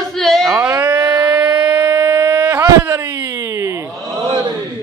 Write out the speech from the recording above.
نعرۂ حیدری۔